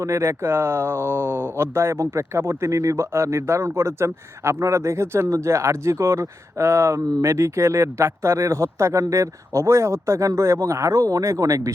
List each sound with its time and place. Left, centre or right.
0.0 s speech: right